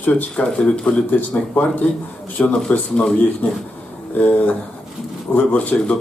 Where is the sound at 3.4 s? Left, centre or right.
Left.